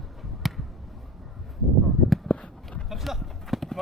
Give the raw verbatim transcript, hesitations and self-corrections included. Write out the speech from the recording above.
갑시다.